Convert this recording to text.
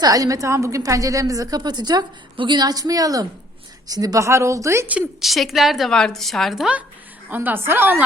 Ali Metehan bugün pencerelerimizi kapatacak. Bugün açmayalım. Şimdi bahar olduğu için çiçekler de var dışarıda. Ondan sonra onlar.